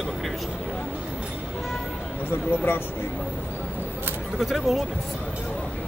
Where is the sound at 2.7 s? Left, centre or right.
Left.